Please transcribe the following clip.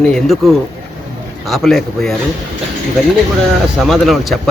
ఎందుకు ఆపలేకపోయారు? ఇవన్నీ కూడా సమాధానాలు చెప్పాలి.